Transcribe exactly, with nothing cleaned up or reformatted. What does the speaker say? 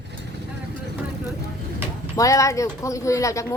บอกเลยว่าเดี๋ยวของอีชุยเราจากโม